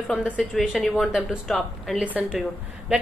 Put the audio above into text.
From the situation, you want them to stop and listen to you. Let